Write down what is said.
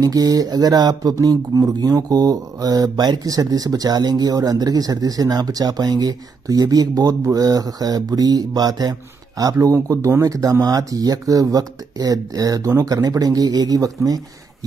यानी कि अगर आप अपनी मुर्गियों को बाहर की सर्दी से बचा लेंगे और अंदर की सर्दी से ना बचा पाएंगे तो ये भी एक बहुत बुरी बात है। आप लोगों को दोनों इकदामात यक वक्त दोनों करने पड़ेंगे एक ही वक्त में।